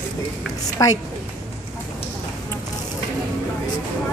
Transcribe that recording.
Spike.